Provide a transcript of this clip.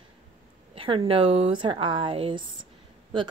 Her nose, her eyes, the